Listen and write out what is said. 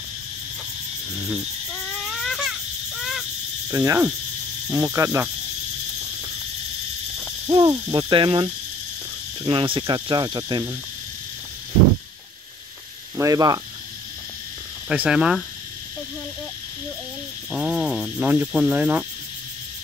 ເປັນຫຍັງ? ບໍ່ກັດດອກ. ໂອ້ ບໍ່ເຕະມັນ. ຈັກໜ່ອຍມັນຊິກັດເຈົ້າ ເຈົ້າເຕະມັນ. ເມື່ອຍບໍ່? ໄປໃສມາ? ໄປເຮືອນເອື້ອຍຢູເອັນ. ອໍ ນອນຢູ່ພຸ້ນເລີຍເນາະ.